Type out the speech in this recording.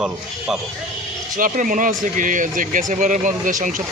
ফল পাবো। আসলে আপনার মনে হচ্ছে কি যে গেছেবারের মধ্যে যে সংসদ